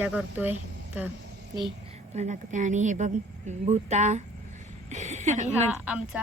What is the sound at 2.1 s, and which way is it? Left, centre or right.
A woman's voice, right.